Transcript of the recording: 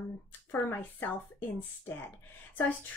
for myself instead. So I was